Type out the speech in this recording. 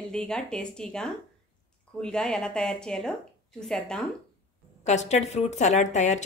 హెల్దీగా, టేస్టీగా, కూల్గా ఎలా తయారు చేయాలో చూసేద్దాం. Custard fruit salad తయారు.